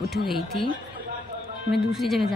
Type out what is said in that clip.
उठ गई थी। मैं दूसरी जगह।